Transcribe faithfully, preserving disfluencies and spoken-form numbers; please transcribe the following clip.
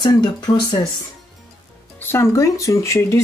The process. So I'm going to introduce.